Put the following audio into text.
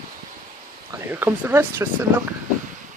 And here comes the rest, Tristan, look.